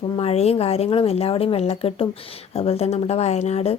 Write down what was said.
അപ്പം മഴയും കാര്യങ്ങളും എല്ലാവിടെയും വെള്ളക്കെട്ടും അതുപോലെ തന്നെ നമ്മുടെ വയനാട്.